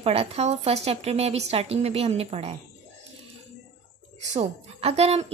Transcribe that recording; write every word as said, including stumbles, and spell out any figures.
पढ़ा था और फर्स्ट चैप्टर में अभी स्टार्टिंग में भी हमने पढ़ा है। सो, अगर हम।